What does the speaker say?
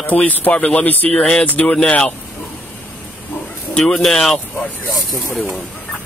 Police Department, let me see your hands. Do it now. Do it now. 1041.